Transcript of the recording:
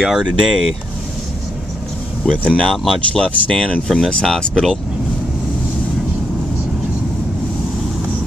Are today, with not much left standing from this hospital.